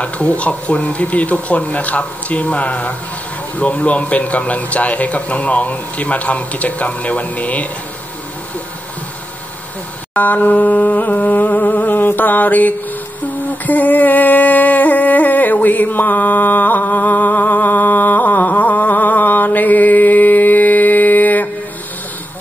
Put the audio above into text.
ธุขอบคุณพี่ๆทุกคนนะครับที่มา รวมเป็นกำลังใจให้กับน้องๆที่มาทำกิจกรรมในวันนี้ อันตริก เค วิมา เน